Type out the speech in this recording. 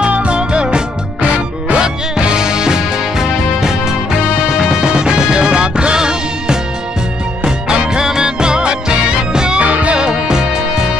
All over again. Here I come. I'm coming for a taste of your love.